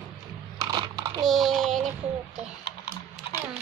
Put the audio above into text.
Nih, ini putih.